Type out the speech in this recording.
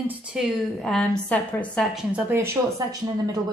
Into two separate sections. There'll be a short section in the middle.